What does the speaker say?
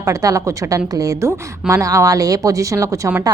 పడితే అలా కూర్చోటానికి లేదు. మన వాళ్ళు ఏ పొజిషన్లో కూర్చోమంటే.